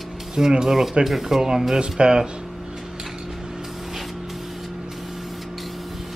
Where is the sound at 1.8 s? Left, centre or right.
Right.